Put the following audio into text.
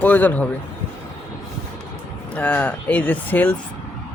প্রয়োজন হবে। এই যে সেলফ।